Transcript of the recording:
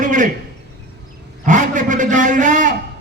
தாழ்த்தப்பட்ட ஜாதிதான்.